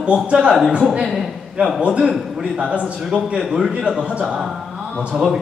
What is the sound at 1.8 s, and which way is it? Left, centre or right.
A man's voice, right.